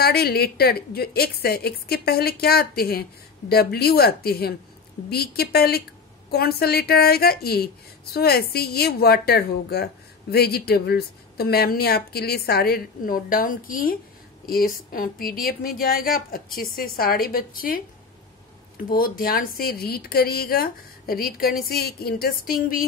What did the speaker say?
सारे लेटर जो एक्स है, एक्स के पहले क्या आते हैं? डब्ल्यू आते हैं। बी के पहले कौन सा लेटर आएगा? ए। सो ऐसे ये वाटर होगा, वेजिटेबल्स। तो मैम ने आपके लिए सारे नोट डाउन किए हैं, ये पीडीएफ में जाएगा। आप अच्छे से सारे बच्चे बहुत ध्यान से रीड करिएगा। रीड करने से एक इंटरेस्टिंग भी।